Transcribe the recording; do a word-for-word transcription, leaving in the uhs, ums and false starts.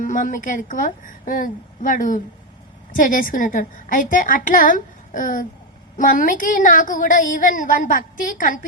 మమ్మీకి ఎక్కువ ఆ, వాడు చేసుకునేటాడు. అయితే అట్లా ఆ, మమ్మీకి నాకు కూడా ఈవెన్ వన్ భక్తి కనిపి.